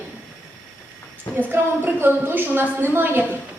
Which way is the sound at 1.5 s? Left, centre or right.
Right.